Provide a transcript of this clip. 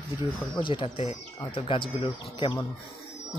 Video করব, যেটাতে হয়তো গাছগুলোর কেমন।